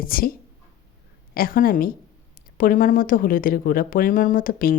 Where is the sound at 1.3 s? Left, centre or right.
Left.